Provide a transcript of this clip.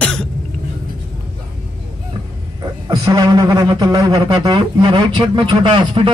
अस्सलाम वालेकुम रहमतुल्लाहि व बरकातहू। ये राइट साइड में छोटा हॉस्पिटल।